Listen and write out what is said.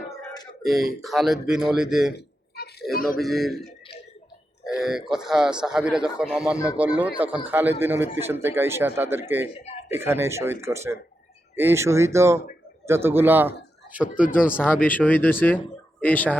এই খালেদ বিন ওয়ালিদে এই নবীজির কথা সাহাবীরা যখন অমান্য করলো, তখন খালেদ বিন ওয়ালিদ পিছন থেকে আইসা তাদেরকে এখানে শহীদ করছেন। এই শহীদ যতগুলা 70 জন সাহাবী শহীদ হয়েছে, এই।